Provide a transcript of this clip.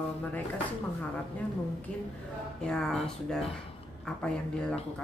Mereka sih mengharapnya mungkin ya sudah apa yang dilakukan.